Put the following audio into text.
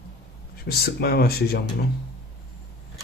Şimdi sıkmaya başlayacağım bunu.